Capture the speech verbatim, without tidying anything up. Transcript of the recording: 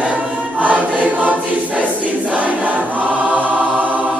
Halte Gott dich fest in seiner Hand.